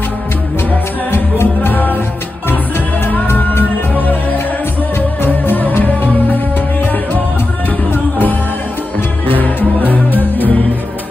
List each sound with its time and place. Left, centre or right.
1.1 s music: left
3.3 s music: left
3.9 s music: left
7.9 s music: left